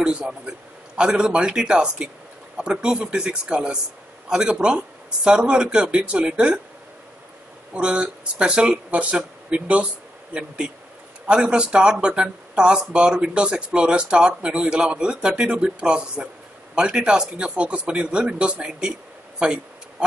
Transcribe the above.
Introduce ஆனது. அதுக்கடுத்து multi tasking, அப்புறம் 256 கலர்ஸ், அதுக்கப்புறம் சர்வருக்கு அப்படின்னு சொல்லிட்டு ஒரு ஸ்பெஷல் வெர்ஷன் விண்டோஸ் NT, அதுக்கப்புறம் start button, task bar, Windows Explorer, start menu இதெல்லாம் வந்தது. 32 bit processor, multi டாஸ்கிங்கை focus பண்ணியிருந்தது Windows 95.